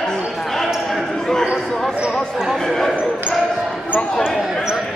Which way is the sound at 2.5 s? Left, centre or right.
Centre.